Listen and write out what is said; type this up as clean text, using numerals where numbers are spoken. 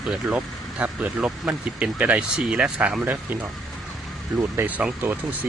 เปิดลบ ถ้าเปิดลบมันจะเป็นไปได้4และ3แล้วพี่น้อง หลุดได้2ตัวทั้ง